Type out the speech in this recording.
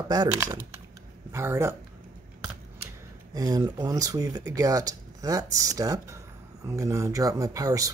Batteries in and power it up. And once we've got that step, I'm gonna drop my power